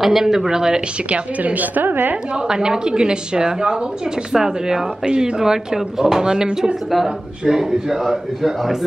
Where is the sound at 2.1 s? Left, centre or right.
Right.